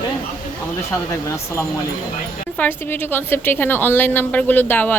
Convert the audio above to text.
আমাদের সাথে থাকবেন। আসসালামু আলাইকুম। ফার্সি বিউটি কনসেপ্ট এখানে অনলাইন নাম্বারগুলো দেওয়া।